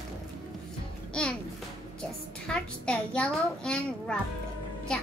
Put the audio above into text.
And just touch the yellow and rub it.